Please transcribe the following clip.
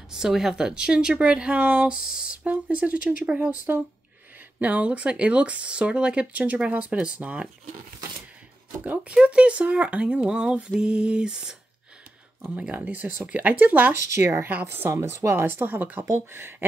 So we have the gingerbread house. Well, is it a gingerbread house though? No, it looks sort of like a gingerbread house, but it's not. Look how cute these are. I love these. Oh my God, these are so cute. I did last year have some as well. I still have a couple.